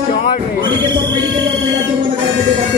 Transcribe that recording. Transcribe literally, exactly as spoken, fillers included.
मालिकेचा पहिली पहिला.